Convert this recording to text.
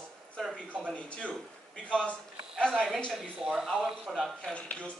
therapy company too, because as I mentioned before, our product can use.